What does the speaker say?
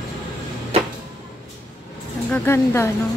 Ang gaganda, no?